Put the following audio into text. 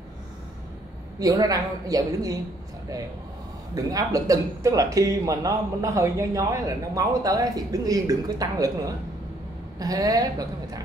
Ví dụ nó đang giờ mình đứng yên, thở đều, đừng áp lực, đừng, tức là khi mà nó hơi nhói nhói là nó máu nó tới thì đứng yên, đừng có tăng lực nữa, nó hết rồi cái mày thả.